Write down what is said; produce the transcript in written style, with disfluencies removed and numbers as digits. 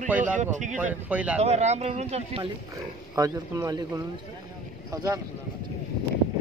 पहिलाको। तपाईँ राम्रो हुनुहुन्छ। मालिक, हजुरको मालिक हुनुहुन्छ। जानुहोस्।